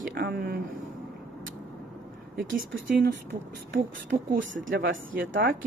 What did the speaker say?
Якісь постійно спокуси для вас є, так?